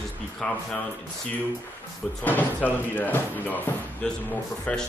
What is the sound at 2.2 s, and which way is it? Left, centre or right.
Speech, left.